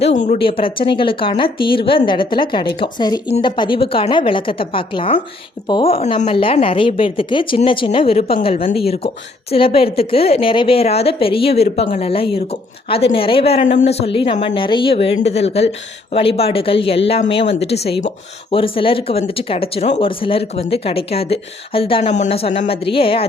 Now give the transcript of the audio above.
உங்களுடைய பிரச்சனைகளுக்கான தீர்வு அந்த இடத்துல கிடைக்கும். சரி, இந்த பதிவுக்கான விளக்கத்தை பார்க்கலாம். இப்போது நம்மள நிறைய பேர்த்துக்கு சின்ன சின்ன விருப்பங்கள் வந்து இருக்கும். சில பேர்த்துக்கு நிறைவேறாத பெரிய விருப்பங்கள் எல்லாம் இருக்கும். அது நிறைவேறணும்னு சொல்லி நம்ம நிறைய வேண்டுதல்கள், வழிபாடுகள் எல்லாமே வந்துட்டு செய்வோம். ஒரு சிலருக்கு வந்துட்டு கிடச்சிரும், ஒரு சிலருக்கு வந்து கிடைக்காது. அதுதான் நான் முன்ன சொன்ன மாதிரியே.